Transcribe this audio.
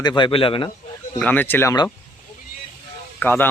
ভয় পেলে হবে না, গ্রামের ছেলে আমরাও। কাদা।